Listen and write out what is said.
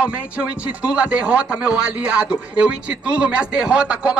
Realmente eu intitulo a derrota, meu aliado. Eu intitulo minhas derrotas como